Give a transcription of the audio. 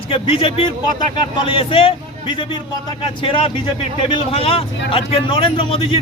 আজকে বিজেপির পতাকার তলে এসে বিজেপির পতাকা ছেঁড়া, বিজেপির টেবিল ভাঙা, আজকে নরেন্দ্র মোদীজির।